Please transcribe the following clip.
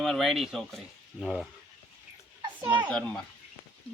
અમારી વાયડી છોકરી. હા. અમારા ઘરમાં.